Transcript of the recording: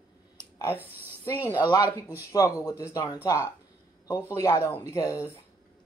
I've seen a lot of people struggle with this darn top. Hopefully I don't, because